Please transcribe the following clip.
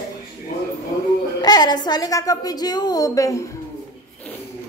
Era só ligar que eu pedi o Uber.